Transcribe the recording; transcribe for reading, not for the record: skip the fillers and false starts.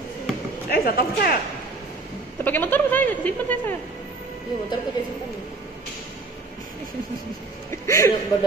Saya tahu saya. Kita pakai motor saya, simpan saya. Iya, motorku juga simpan. Baru.